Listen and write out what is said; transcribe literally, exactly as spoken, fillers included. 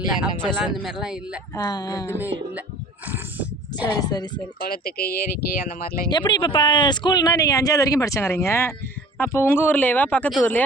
அப்பெல்லாம் அந்த மாதிரிலாம் இல்லை. ஆ ஆ. எதுவுமே இல்லை. சரி சரி சரி. குளத்துக்கு, ஏரிக்கு அந்த மாதிரிலாம். எப்படி இப்போ ப ஸ்கூல்னா நீங்கள் அஞ்சாவது வரைக்கும் படிச்சங்கிறீங்க. அப்போ உங்கள் ஊர்லேயேவா, பக்கத்து ஊர்லேயா?